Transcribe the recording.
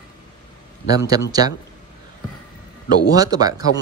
Nam châm trắng. Đủ hết các bạn, không.